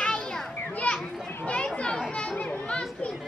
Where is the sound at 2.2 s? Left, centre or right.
Left.